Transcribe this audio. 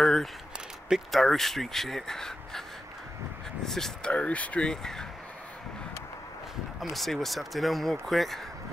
Big 3rd Street shit. This is 3rd Street. I'm gonna say what's up to them real quick.